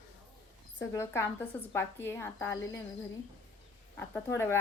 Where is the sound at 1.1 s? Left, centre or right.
Centre.